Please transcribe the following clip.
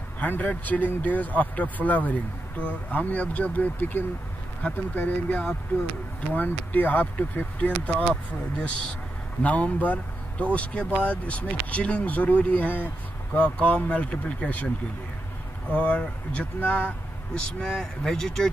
100 chilling days after flowering. तो हम अब जब पिकिंग ख़त्म करेंगे up to 20 up to 15th of this November, तो उसके बाद इसमें चिलिंग ज़रूरी है कॉम मल्टीप्लिकेशन के लिए। और जितना इसमें वेजिटेटिव।